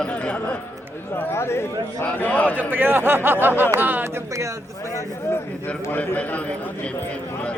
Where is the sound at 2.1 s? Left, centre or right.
Left.